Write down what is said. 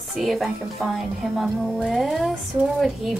See if I can find him on the list. Where would he